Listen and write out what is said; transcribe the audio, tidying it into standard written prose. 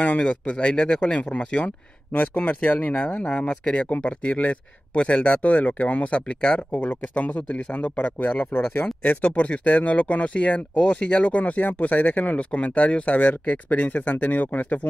Bueno amigos, pues ahí les dejo la información, no es comercial ni nada, nada más quería compartirles pues el dato de lo que vamos a aplicar o lo que estamos utilizando para cuidar la floración. Esto por si ustedes no lo conocían o si ya lo conocían, pues ahí déjenlo en los comentarios a ver qué experiencias han tenido con este fungicida.